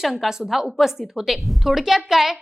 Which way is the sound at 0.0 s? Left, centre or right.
Centre.